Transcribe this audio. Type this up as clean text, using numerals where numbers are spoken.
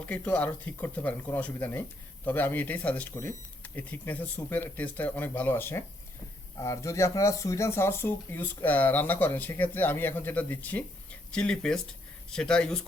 একটু আরও ঠিক করতে পারেন, কোনো অসুবিধা নেই, তবে আমি এটাই সাজেস্ট করি। এই থিকনেসের স্যুপের টেস্টটা অনেক ভালো আসে। আর যদি আপনারা sweet and sour soup use রান্না করেন, সেক্ষেত্রে আমি এখন যেটা দিচ্ছি চিলি পেস্ট, সেটা ইউজ।